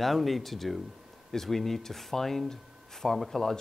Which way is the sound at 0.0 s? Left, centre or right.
Centre.